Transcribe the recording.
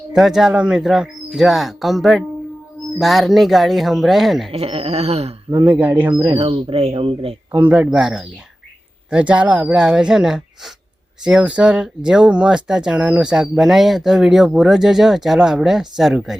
તો ચાલો મિત્રો, જો આ કમ્પ્લીટ બહારની ગાડી સંભળાય છે ને? મમ્મી, ગાડી સંભળાય ને? સંભળાય, સંભળાય. કમ્પ્લીટ 12 વાગ્યા. તો ચાલો આપણે હવે છે ને સેવસર જેવું મસ્ત ચણાનું શાક બનાવીએ. તો વિડીયો પૂરો જોજો. ચાલો આપણે શરૂ કરીએ.